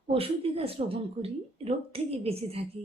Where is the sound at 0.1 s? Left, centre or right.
Right.